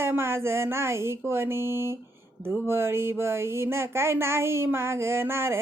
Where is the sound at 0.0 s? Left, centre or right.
Right.